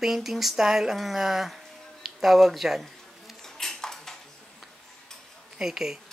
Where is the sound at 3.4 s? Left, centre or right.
Centre.